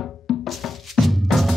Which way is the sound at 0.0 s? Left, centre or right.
Centre.